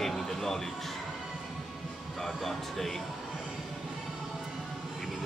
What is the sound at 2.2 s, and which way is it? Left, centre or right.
Speech, centre.